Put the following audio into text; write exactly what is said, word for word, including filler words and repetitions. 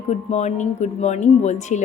Good morning, good morning বলছিল।